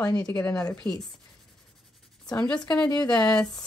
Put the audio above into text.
I need to get another piece. So I'm just gonna do this.